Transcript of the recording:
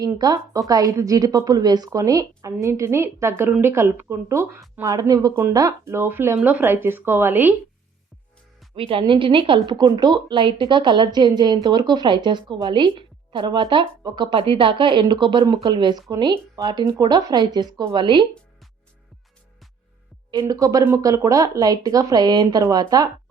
ఇంకా ఒక 5 జీడిపప్పులు వేసుకొని అన్నింటినీ దగ్గరుండి కలుపుకుంటూ మాడనివ్వకుండా లో ఫ్లేమ్లో ఫ్రై చేసుకోవాలి. వీటన్నింటినీ కలుపుకుంటూ లైట్గా కలర్ చేంజ్ అయ్యేంత వరకు ఫ్రై చేసుకోవాలి. తర్వాత ఒక 10 దాకా ఎండు కొబ్బరి ముక్కలు వేసుకొని వాటిని కూడా ఫ్రై చేసుకోవాలి. ఎండు కొబ్బరి ముక్కలు కూడా లైట్గా ఫ్రై అయిన తర్వాత.